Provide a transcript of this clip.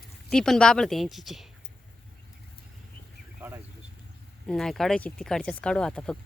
ती पण बाबळ त्यांचीच आहे. काढायची कशी? नाही काढायची, तिकडच्याच काढू आता फक्त.